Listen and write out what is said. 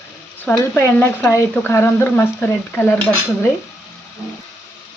ಸ್ವಲ್ಪ ಎಣ್ಣೆಗೆ ಫ್ರೈ ಆಯಿತು ಖಾರ ಅಂದ್ರೆ ಮಸ್ತ್ ರೆಡ್ ಕಲರ್ ಬರ್ತದೆ ರೀ.